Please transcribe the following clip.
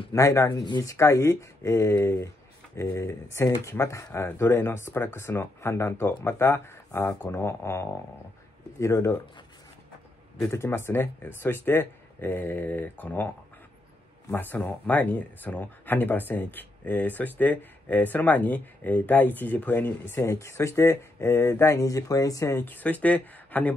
内乱に近い、戦役、また奴隷のスパルタクスの反乱と、またこのいろいろ出てきますね。そして、この、その前にそのハンニバル戦役、そして、その前に、第一次ポエニ戦役、そして、第二次ポエニ戦役、そしてハンニバ